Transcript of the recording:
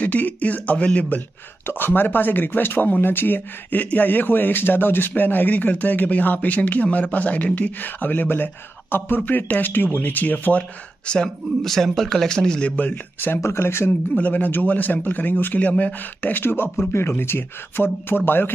Is available. तो हमारे पास एक रिक्वेस्ट फॉर्म होना चाहिए, या एक हो या एक से ज़्यादा हो, जिस पे है ना एग्री करते हैं कि भाई हाँ पेशेंट की हमारे पास आइडेंटिटी अवेलेबल है। Appropriate test tube होनी चाहिए for sample collection is labelled. Sample collection मतलब है ना जो वाला सैंपल करेंगे उसके लिए हमें test tube appropriate होनी चाहिए। For bio.